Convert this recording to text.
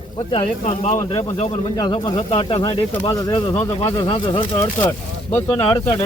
50, 51, 52, 53, 54, 55, 56, 57, 58, 60, 162, 63, 64, 65, 67, 67, 68, 268.